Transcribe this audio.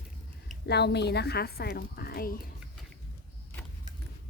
เรามีนะคะใส่ลงไป